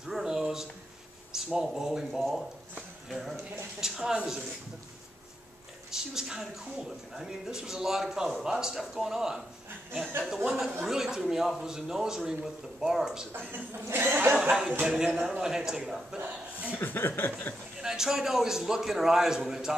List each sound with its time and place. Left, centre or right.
0.0 s a sound: centre
1.3 s speech: centre
5.9 s speech: centre
13.8 s speech: right
14.3 s speech: centre
16.2 s speech: right
16.7 s a sound: left
17.8 s speech: centre